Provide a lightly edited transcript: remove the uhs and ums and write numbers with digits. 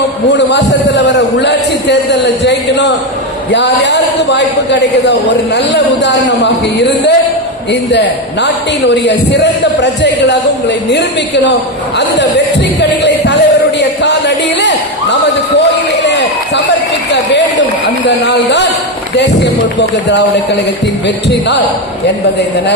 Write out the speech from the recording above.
3 மாசத்துல வர உள்ளாட்சி தேர்தலில் ஜெயிக்கணும். யார் யாருக்கு வாய்ப்பு கிடைக்குதோ ஒரு நல்ல உதாரணமாக இருந்து இந்த நாட்டினுடைய சிறந்த பிரஜைகளாக உங்களை நிரூபிக்கணும். அந்த வெற்றி கனிகளை தலைவருடைய காலடியில நமது கோயிலிலே சமர்ப்பிக்க வேண்டும். அந்த நாள் தான் தேசிய முற்போக்கு திராவிட கழகத்தின் வெற்றி நாள் என்பதை இந்த